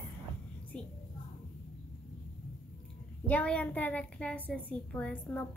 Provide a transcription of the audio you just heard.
Sí. Ya voy a entrar a clases y pues no.